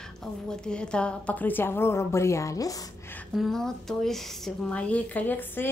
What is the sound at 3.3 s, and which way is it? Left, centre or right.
A woman's voice, centre.